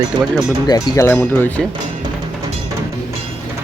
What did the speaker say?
দেখতে পাচ্ছি সবগুলো কিন্তু একই কালারের মধ্যে রয়েছে।